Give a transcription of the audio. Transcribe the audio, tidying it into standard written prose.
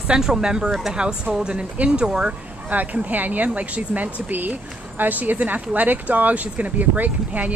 Central member of the household and an indoor companion like she's meant to be. She is an athletic dog. She's going to be a great companion.